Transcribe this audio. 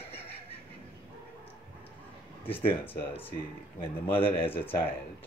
त्यस्तै हुन्छ। See, when the mother has a child.